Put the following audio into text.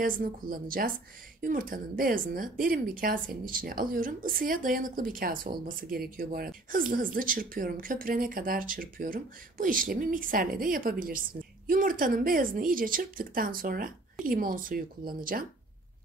Beyazını kullanacağız. Yumurtanın beyazını derin bir kasenin içine alıyorum. Isıya dayanıklı bir kase olması gerekiyor bu arada. Hızlı hızlı çırpıyorum. Köpürene kadar çırpıyorum. Bu işlemi mikserle de yapabilirsiniz. Yumurtanın beyazını iyice çırptıktan sonra limon suyu kullanacağım.